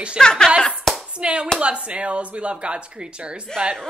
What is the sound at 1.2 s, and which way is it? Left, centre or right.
Speech, right.